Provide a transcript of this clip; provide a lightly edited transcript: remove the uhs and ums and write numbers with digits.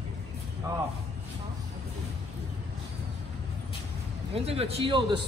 啊，你们这个肌肉的。